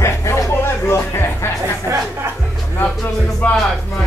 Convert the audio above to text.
Don't pull that bluff. I'm not feeling the vibes, man.